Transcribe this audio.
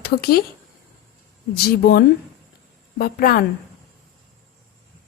কি? জীবন বা প্রাণ।